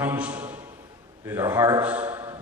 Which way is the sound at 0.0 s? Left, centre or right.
Centre.